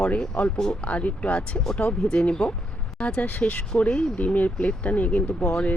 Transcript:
পরে অল্প আর একটু আছে, ওটাও ভেজে নিব। ভাজা শেষ করেই ডিমের প্লেটটা নিয়ে কিন্তু বরের।